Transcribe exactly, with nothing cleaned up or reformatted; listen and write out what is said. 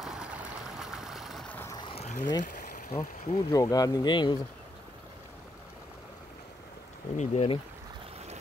Hein? Ó, tudo jogado, ninguém usa. Quem me dera, hein?